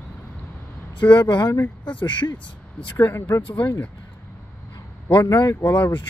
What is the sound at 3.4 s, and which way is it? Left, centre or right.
Speech, left.